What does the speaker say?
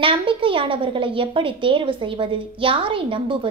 நம்பிக்கையானவர்களை எப்படி தேர்வு செய்வது, யாரை நம்புவது?